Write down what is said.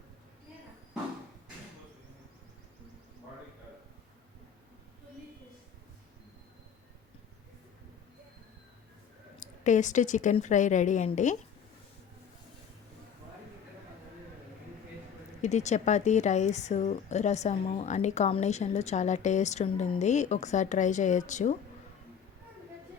Tasty chicken fry ready అండి. ఇది chapati, rice, రసము అన్ని కాంబినేషన్లో చాలా టేస్ట్ ఉంటుంది. ఒకసారి ట్రై చేయొచ్చు.